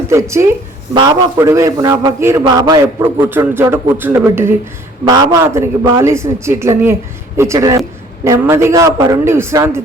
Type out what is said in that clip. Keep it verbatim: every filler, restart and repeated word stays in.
తెచ్చి బాబా కుడివైపున ఫకీరు బాబా ఎప్పుడు కూర్చుండు చోట కూర్చుండబెట్టిరి. బాబా అతనికి బాలీసునిచ్చి ఇట్లని, ఇచ్చట నెమ్మదిగా పరుండి విశ్రాంతి.